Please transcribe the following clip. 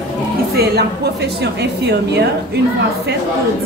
Ki se La profession infirmière, une voie faite pour.